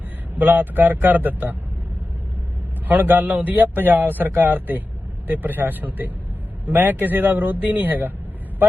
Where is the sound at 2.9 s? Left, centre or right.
Right.